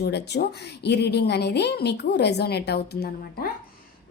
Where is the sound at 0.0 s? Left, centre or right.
Left.